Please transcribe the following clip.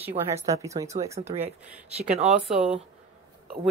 She want her stuff between 2X and 3X. She can also